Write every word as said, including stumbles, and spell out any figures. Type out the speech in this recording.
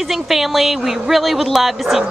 Amazing family. We really would love to see